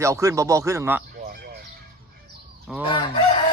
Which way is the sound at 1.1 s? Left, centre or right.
Right.